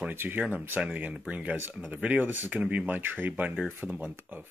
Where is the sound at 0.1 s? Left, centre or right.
Right.